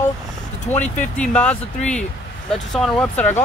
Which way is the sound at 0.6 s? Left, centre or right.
Centre.